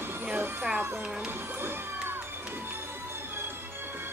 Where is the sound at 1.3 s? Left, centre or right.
Right.